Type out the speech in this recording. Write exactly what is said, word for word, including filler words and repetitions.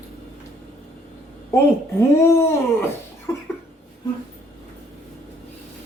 오, good!